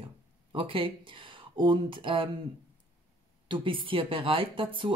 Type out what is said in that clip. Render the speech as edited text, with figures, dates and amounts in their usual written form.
Okay? Und du bist hier bereit dazu.